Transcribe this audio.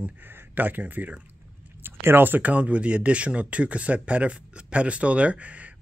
Document feeder. It also comes with the additional 2 cassette pedestal there.